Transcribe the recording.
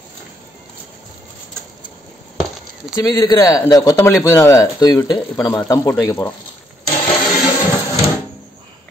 மிச்சம் மீதி இருக்கிற அந்த கொத்தமல்லி புதினாவை தூவி விட்டு இப்போ நம்ம தம் போட்டு வைக்க போகிறோம்.